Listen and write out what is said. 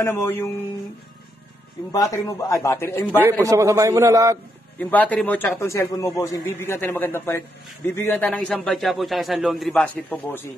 Ano mo, yung battery mo ba? Ay, battery. Yung battery mo, pagsama-samahin mo na lahat. Yung battery mo, tsaka tong cellphone mo, bossing, bibigyan tayo ng magandang palit. Bibigyan tayo ng isang batya po, tsaka isang laundry basket po, bossing.